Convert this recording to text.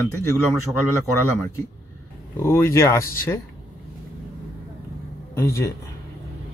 যেগুলো আমরা সকালবেলা করালাম আর কি। ওই যে আসছে, এই যে।